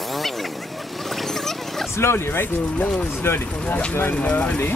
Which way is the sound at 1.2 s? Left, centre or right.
Centre.